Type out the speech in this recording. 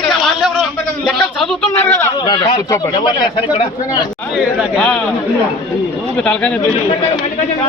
వాళ్ళు ఎవరు లెక్కలు చదువుతున్నారు కదా.